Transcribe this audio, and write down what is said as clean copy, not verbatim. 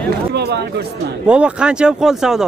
Boboni ko'rsatmadi. Bobo qancha bo'lib qoldi savdo?